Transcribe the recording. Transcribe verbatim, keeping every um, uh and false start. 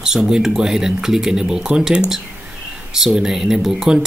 So I'm going to go ahead and click enable content. So when I enable content,